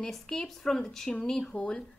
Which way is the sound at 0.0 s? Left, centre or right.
Centre.